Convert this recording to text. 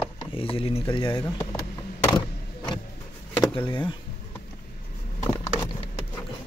Easily निकल जाएगा। निकल गया।